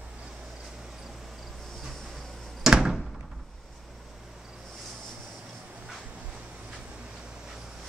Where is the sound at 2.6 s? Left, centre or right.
Centre.